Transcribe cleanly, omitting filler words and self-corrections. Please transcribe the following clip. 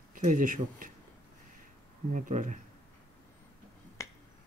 38. Următoarea.